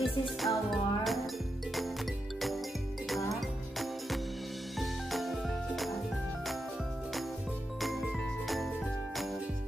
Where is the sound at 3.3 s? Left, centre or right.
Centre.